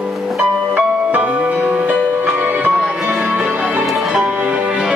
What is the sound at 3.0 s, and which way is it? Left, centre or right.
Music, right.